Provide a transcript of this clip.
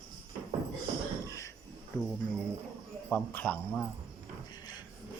ดูมีความขลังมาก